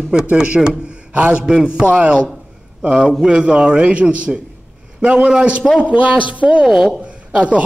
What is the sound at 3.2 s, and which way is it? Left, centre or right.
A man's voice, centre.